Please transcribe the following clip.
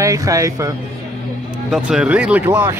Meegeven dat ze redelijk laag